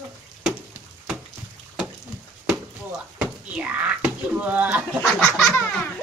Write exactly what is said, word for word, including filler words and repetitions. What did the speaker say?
Wah, ya, wah.